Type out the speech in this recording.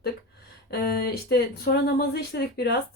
İşte sonra namazı işledik biraz.